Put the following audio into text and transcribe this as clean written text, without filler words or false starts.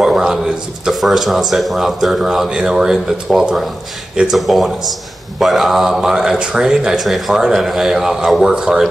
What round it is, the first round, second round, third round, or in the 12th round. It's a bonus. But I train hard, and I work hard.